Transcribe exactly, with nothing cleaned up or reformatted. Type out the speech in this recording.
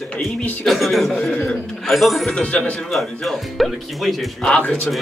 에이비씨가 써있는데 알파벳부터 시작하시는 거 아니죠? 원래 기본이 제일 중요해요. 아, 그렇죠.